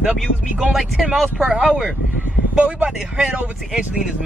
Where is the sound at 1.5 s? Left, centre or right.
Right.